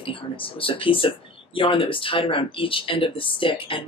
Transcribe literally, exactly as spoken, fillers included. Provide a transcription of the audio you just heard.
Harness. It was a piece of yarn that was tied around each end of the stick, and